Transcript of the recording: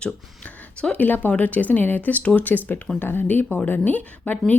So ఇలా powder చేసి నేనైతే స్టోర్ చేసి పెట్టుకుంటానండి ఈ పౌడర్ని. బట్ మీ